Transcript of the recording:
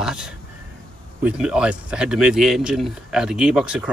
I've had to move the engine, the gearbox across.